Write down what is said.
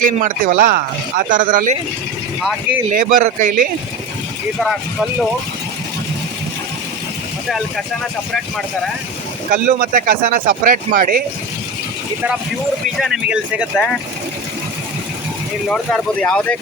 Clean ಮಾಡ್ತೀವಲ್ಲ, ಆ ಥರದ್ರಲ್ಲಿ ಹಾಕಿ labour ಕೈಲಿ ಈ ಥರ ಕಲ್ಲು ಮತ್ತೆ ಅಲ್ಲಿ ಕಸನ ಸಪ್ರೇಟ್ ಮಾಡ್ತಾರೆ. ಕಲ್ಲು ಮತ್ತೆ ಕಸನ ಸಪ್ರೇಟ್ ಮಾಡಿ ಈ ಥರ ಪ್ಯೂರ್ ಬೀಜ ನಿಮಗೆ ಇಲ್ಲಿ ಸಿಗುತ್ತೆ. ನೀವು ನೋಡ್ತಾ ಇರ್ಬೋದು ಯಾವುದೇ.